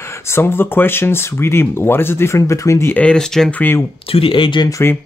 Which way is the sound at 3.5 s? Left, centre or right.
Left.